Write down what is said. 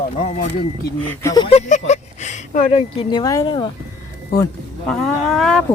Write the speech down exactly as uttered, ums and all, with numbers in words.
เนาะว่าเรื่องกินนี่ครับไว้ด้วยก่อน บ่เรื่องกินนี่ไว้ได้บ่ ปุ่นป้า